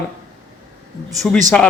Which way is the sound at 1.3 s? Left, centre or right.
Centre.